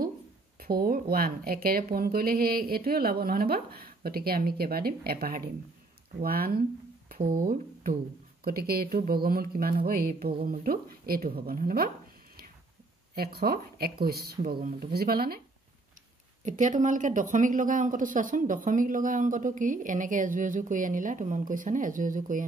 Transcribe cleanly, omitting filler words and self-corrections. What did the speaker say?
4 1, একেৰে পূৰণ কৰিলে সেই এইটোৱে ওলাব, নহয়নে বাৰু? গতিকে আমি কেইবাৰ দিম? এবাৰ দিম। 1 4 2। গতিকে এইটো বৰ্গমূল কিমান হ'ব? এই বৰ্গমূলটো এইটো হ'ব, নহয়নে বাৰু? 121 বৰ্গমূলটো। বুজি পালানে? এতিয়া তোমালোকে দশমিক লগা অংকটো চোৱাচোন। দশমিক লগা অংকটো কি? এনেকৈ এযোৰ এযোৰ কৰি আনিলা, তো মন কৰিছানে? এযোৰ এযোৰ কৰি।